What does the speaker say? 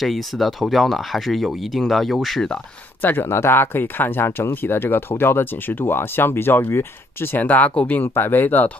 这一次的头雕呢，还是有一定的优势的。再者呢，大家可以看一下整体的这个头雕的紧实度啊，相比较于之前大家诟病百威的头。